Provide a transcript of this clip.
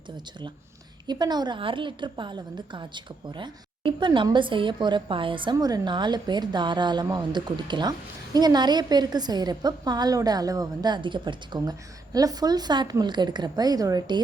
வச்சிடலாம். இப்போ நான் ஒரு 1/2 லிட்டர் பாலை வந்து காய்ச்சிக்க போகிறேன். இப்போ நம்ம செய்ய போகிற பாயசம் ஒரு 4 பேர் தாராளமாக வந்து குடிக்கலாம். நீங்கள் நிறைய பேருக்கு செய்கிறப்ப பாலோட அளவை வந்து அதிகப்படுத்திக்கோங்க. நல்லா full fat milk எடுக்கிறப்ப இதோட டேஸ்ட்.